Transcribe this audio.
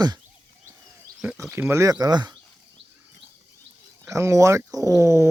เขากินมาเรียกกันนะ ทั้งงัวโอ้